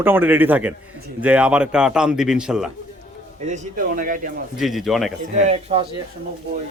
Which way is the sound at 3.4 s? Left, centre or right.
Right.